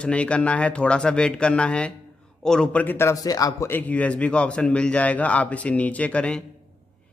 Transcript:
नहीं करना है, थोड़ा सा वेट करना है और ऊपर की तरफ से आपको एक USB का ऑप्शन मिल जाएगा, आप इसे नीचे करें।